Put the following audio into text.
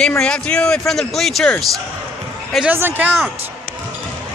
Gamer, you have to do it from the bleachers. It doesn't count.